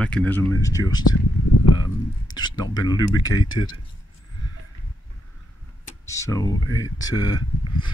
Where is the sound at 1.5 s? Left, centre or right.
Left.